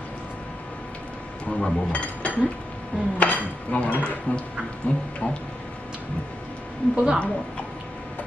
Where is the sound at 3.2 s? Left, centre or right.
Left.